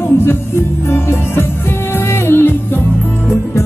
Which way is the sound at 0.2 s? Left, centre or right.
Left.